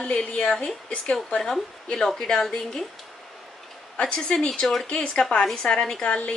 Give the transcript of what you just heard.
ले लिया है, इसके ऊपर हम ये लौकी डाल देंगे। अच्छे से निचोड़ के इसका पानी सारा निकाल लेंगे।